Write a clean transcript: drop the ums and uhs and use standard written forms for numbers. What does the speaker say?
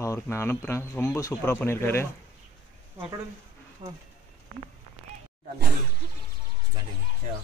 அவருக்கு நான் அனுப்புகிறேன். ரொம்ப சூப்பராக பண்ணியிருக்காரு.